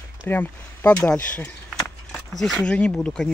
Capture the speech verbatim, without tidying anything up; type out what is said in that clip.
Прям подальше. Здесь уже не буду, конечно.